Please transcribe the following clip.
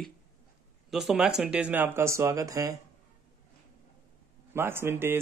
दोस्तों, max vintage में आपका स्वागत है। Max vintage.